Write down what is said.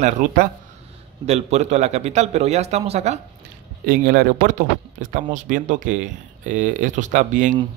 La ruta del puerto a la capital, pero ya estamos acá en el aeropuerto. Estamos viendo que esto está bien.